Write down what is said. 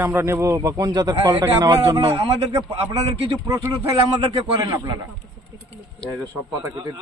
আমরা নেব বা কোন জাতের ফলটাকে নেওয়ার জন্য। আমাদেরকে আপনাদের কিছু প্রশ্ন থাকলে আমাদেরকে করেন আপনারা। সব পাতা কেটে।